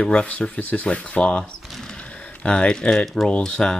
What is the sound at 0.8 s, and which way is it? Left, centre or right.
Speech, left.